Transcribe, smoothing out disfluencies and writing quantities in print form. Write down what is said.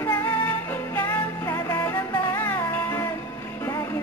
Na ikaw sana naman. Dahil